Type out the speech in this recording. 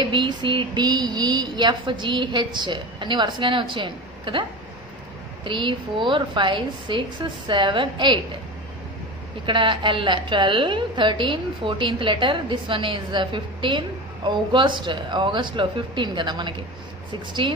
B C D E F G H అన్నీ వరుసగానే వచ్చాయండి కదా. 3 4 5 6 7 8. ఇక్కడ L 12 13 14th letter. This one is 15 August, ఆగస్ట్లో 15 కదా మనకి. 16.